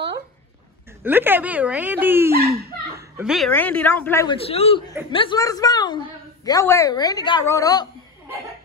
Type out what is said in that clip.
Look at Big Randy. Big Randy don't play with you. Miss Witherspoon. Get away. Randy got rolled up.